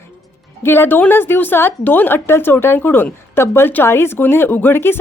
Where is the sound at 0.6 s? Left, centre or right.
Left.